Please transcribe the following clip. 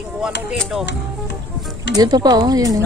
Kung ano dito. Yun pa, oh. Yun, oh.